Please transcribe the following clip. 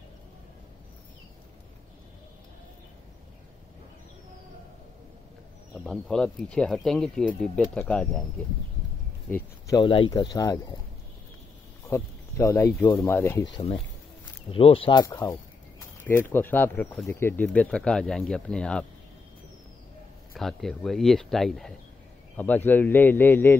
अब हम थोड़ा पीछे हटेंगे तो ये डिब्बे तक आ जाएंगे। ये चौलाई का साग है, खूब चौलाई जोर मारे इस समय। रोज साग खाओ, पेट को साफ रखो। देखिए डिब्बे तक आ जाएंगे अपने आप खाते हुए। ये स्टाइल है। अब बस ले ले ले।